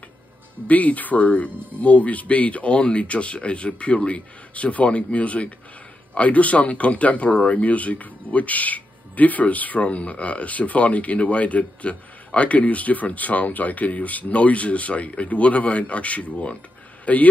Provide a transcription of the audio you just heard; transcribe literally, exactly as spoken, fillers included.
Be it for movies, be it only just as a purely symphonic music. I do some contemporary music, which differs from uh, symphonic in a way that uh, I can use different sounds, I can use noises, I, I do whatever I actually want. A year